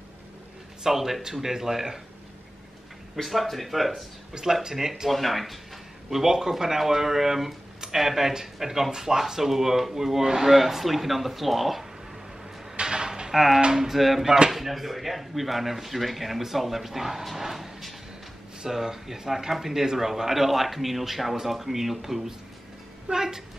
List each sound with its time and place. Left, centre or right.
0.8 s speech: centre
3.2 s speech: centre
4.3 s speech: centre
5.1 s speech: centre
12.7 s a sound: right
13.3 s speech: centre